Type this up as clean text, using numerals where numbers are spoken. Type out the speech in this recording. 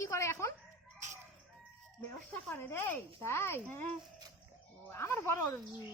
কি করে এখন? ব্যবসা করে রে। তাই? হ্যাঁ। ও, আমার বড়।